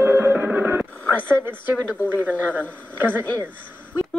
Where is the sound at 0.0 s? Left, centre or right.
Centre.